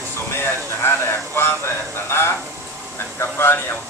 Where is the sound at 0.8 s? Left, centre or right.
Left.